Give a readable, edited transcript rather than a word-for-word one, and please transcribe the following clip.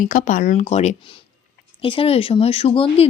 পালন করে। এছাড়াও এ সময় সুগন্ধি।